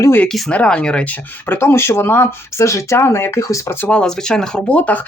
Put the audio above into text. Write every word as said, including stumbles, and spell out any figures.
Якісь нереальні речі, при тому, що вона все життя на якихось працювала звичайних роботах.